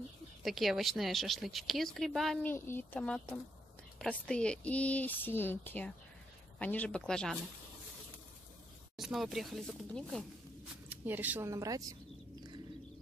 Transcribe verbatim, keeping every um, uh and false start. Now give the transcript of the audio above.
Такие овощные шашлычки с грибами и томатом. Простые и синенькие. Они же баклажаны. Снова приехали за клубникой. Я решила набрать.